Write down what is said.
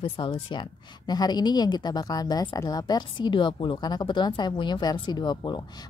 Solution. Nah, hari ini yang kita bakalan bahas adalah versi 20, karena kebetulan saya punya versi 20.